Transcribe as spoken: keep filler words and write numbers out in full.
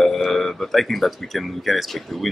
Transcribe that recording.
Uh, but I think that we can we can expect a win.